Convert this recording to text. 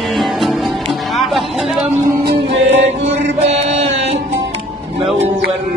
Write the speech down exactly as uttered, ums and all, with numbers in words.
بحلم بقربك نور.